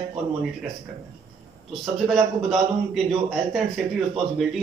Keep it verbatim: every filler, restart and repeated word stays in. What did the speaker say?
और मॉनिटर कैसे करना है। तो सबसे पहले आपको बता दूं कि जो health and safety responsibility.